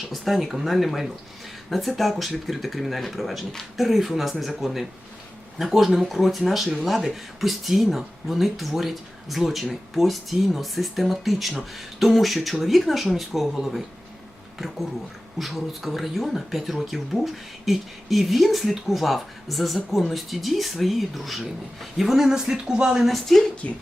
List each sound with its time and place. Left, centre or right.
0.1 s speech: centre
15.4 s speech: centre
23.1 s speech: centre